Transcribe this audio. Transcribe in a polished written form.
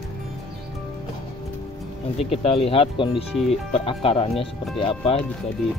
Nanti kita lihat kondisi perakarannya seperti apa jika di